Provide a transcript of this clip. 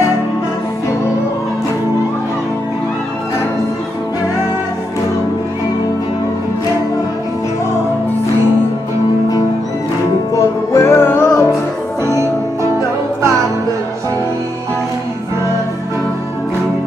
My soul, and his rescue me, and my soul to sing. I'm living for the world to see nobody but Jesus.